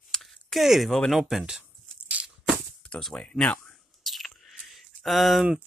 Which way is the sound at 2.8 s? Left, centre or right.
Left.